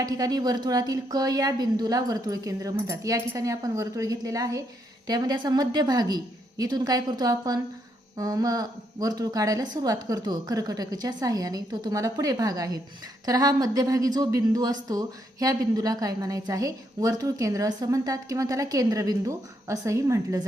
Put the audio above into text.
ठिकाणी वर्तुळातील क या बिंदूला वर्तुळ केंद्र म्हणतात. या ठिकाणी आपण वर्तुळ घेतलेला आहे, त्यामध्ये असा मध्यभागी इथून काय करतो आपण, मग वर्तुळ काढायला सुरुवात करतो कर्कटकच्या साहाय्याने. तो तुम्हाला पुढे भाग आहे. तर हा मध्यभागी जो बिंदू असतो ह्या बिंदूला काय म्हणायचं आहे, वर्तुळ केंद्र असं म्हणतात किंवा त्याला केंद्रबिंदू असंही म्हटलं जातं.